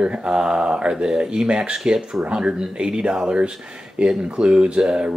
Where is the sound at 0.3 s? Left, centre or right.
Centre.